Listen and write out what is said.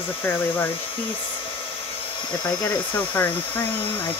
Is a fairly large piece. If I get it so far in frame, I